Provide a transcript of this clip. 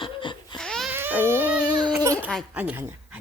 아니, 아니, 아니.